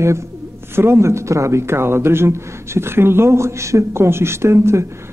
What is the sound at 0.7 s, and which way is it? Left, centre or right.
Speech, right.